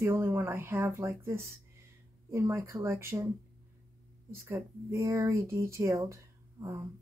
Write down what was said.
The only one I have like this in my collection. It's got very detailed.